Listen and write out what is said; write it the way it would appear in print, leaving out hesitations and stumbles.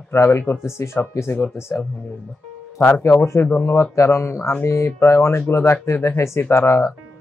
Travel করতেছি, সবকিছু করতেছি আলহামদুলিল্লাহ। স্যারকে অবশ্যই ধন্যবাদ, কারণ আমি প্রায় অনেকগুলো ডাক্তার দেখাইছি, তারা